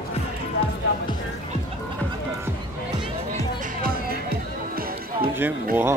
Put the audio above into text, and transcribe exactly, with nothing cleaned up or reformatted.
Bu kim? Oha.